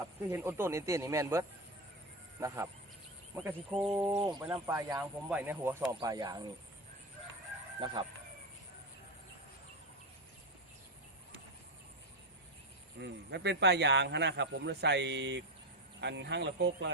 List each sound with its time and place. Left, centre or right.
0.3 s speech: centre
3.3 s fowl: centre
4.2 s speech: centre
13.0 s speech: right